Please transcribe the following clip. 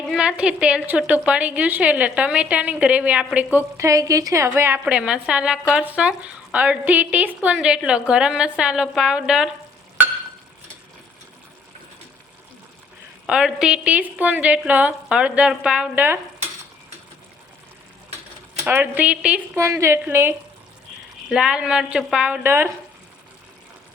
માંથી તેલ છૂટું પડી ગયું છે એટલે ટમેટાની ગ્રેવી આપણી કૂક થઈ ગઈ છે. હવે આપણે મસાલા કરશું. અડધી ટીસ્પૂન જેટલો ગરમ મસાલો પાવડર, અડધી ટીસ્પૂન જેટલો હળદર પાવડર, અડધી ટીસ્પૂન જેટલી લાલ મરચું પાવડર.